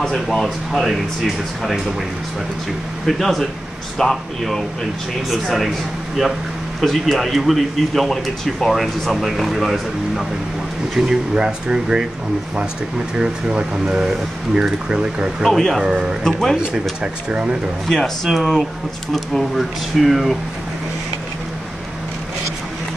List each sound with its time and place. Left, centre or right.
0.0 s speech: centre
3.1 s speech: centre
6.8 s speech: centre
11.0 s speech: centre
13.1 s speech: centre
15.4 s speech: centre
15.8 s speech: centre
16.3 s speech: centre
17.0 s speech: centre
17.8 s speech: centre